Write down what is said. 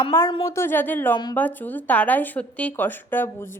আমার মতো যাদের লম্বা চুল তারাই সত্যিই কষ্টটা বুঝবে।